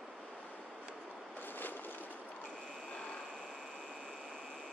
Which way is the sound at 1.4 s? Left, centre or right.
Left.